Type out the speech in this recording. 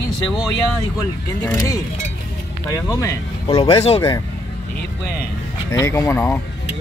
Cebolla, dijo el... ¿Quién dijo así? ¿Fabián Gómez? ¿Por los besos o qué? Sí, pues. Sí, cómo no.